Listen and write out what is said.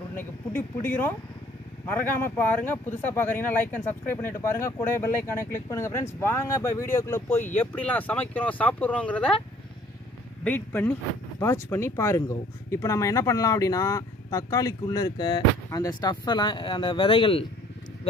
இன்னைக்கு பிடிக்கிறோம். மறக்காமல் பாருங்கள். புதுசாக பார்க்குறீங்கன்னா like and subscribe பண்ணிட்டு பாருங்கள். கூட பெல் ஐக்கானை கிளிக் பண்ணுங்கள் ஃப்ரெண்ட்ஸ். வாங்க இப்போ வீடியோக்குள்ளே போய் எப்படிலாம் சமைக்கிறோம் சாப்பிட்றோங்கிறத வெயிட் பண்ணி வாட்ச் பண்ணி பாருங்க. இப்போ நம்ம என்ன பண்ணலாம் அப்படின்னா, தக்காளிக்குள்ளே இருக்க அந்த ஸ்டஃப்பெல்லாம், அந்த விதைகள்.